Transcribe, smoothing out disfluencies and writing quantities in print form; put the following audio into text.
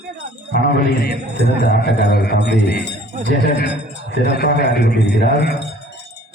பனவழியின் சிறந்த ஆட்டக்காரர் தம்பி ஜெகன் சிறப்பாக ஆடிக்கொண்டிருக்கிறார்.